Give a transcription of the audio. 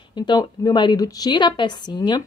Então, meu marido tira a pecinha.